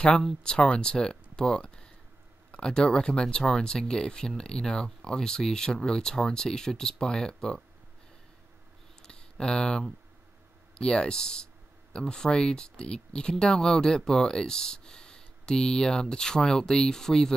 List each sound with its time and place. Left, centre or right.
0.4 s speech: centre
9.0 s a sound: centre
10.7 s speech: centre